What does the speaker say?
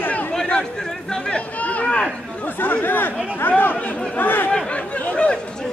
Paylaştır Enes abi.